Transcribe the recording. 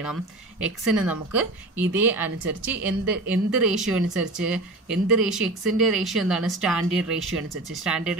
എക്സിന് നമുക്ക് ഇതേ അനുസരിച്ച് എന്ത് റേഷ്യോ അനുസരിച്ച്, എന്ത് റേഷ്യോ, എക്സിന്റെ റേഷ്യോ എന്താണ്? സ്റ്റാൻഡേർഡ് റേഷ്യോ അനുസരിച്ച്. സ്റ്റാൻഡേർഡ്.